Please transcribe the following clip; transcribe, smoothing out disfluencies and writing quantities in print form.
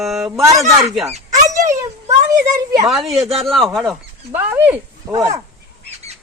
12,000 રૂપિયા. આજો 22,000 રૂપિયા. 22,000 લાવો, હાડો. 22? ઓય.